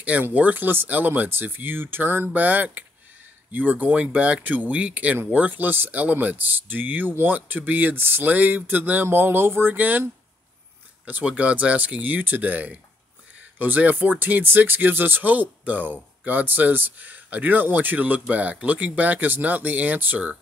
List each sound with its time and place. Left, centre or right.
0.2 s speech: right
11.1 s speech: right